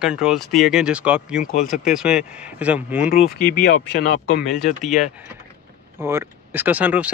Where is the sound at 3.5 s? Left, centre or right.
Left.